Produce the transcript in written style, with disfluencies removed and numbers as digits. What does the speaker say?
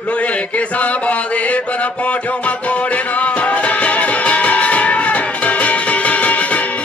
लोहे केसा बाजे पन पोठ्यो मा कोडेना।